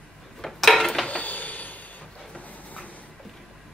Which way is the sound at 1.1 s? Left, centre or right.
Left.